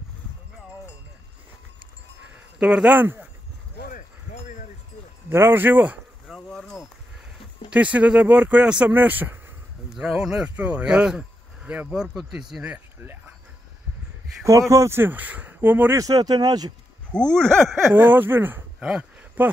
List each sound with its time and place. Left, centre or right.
2.3 s a sound: centre
3.0 s speech: right
5.3 s speech: right
6.2 s a sound: centre
7.7 s speech: centre
8.9 s speech: right
9.9 s speech: centre
12.1 s speech: centre
14.4 s speech: right
16.0 s speech: right
17.1 s speech: centre
17.9 s speech: right
18.8 s speech: centre
19.4 s speech: right